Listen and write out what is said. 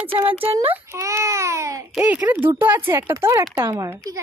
আছে আমার জন্য? হ্যাঁ। এই এখানে দুটো আছে, একটা তোর একটা আমার।